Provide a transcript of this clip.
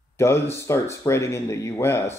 does start spreading in the U.S.